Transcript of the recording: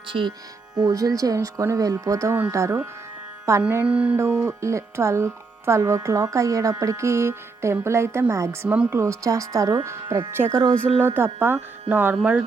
వచ్చి పూజలు చేయించుకొని వెళ్ళిపోతూ ఉంటారు. 12 12 o'clock అయ్యేటప్పటికి టెంపుల్ అయితే మ్యాక్సిమం క్లోజ్ చేస్తారు. ప్రత్యేక రోజుల్లో తప్ప నార్మల్.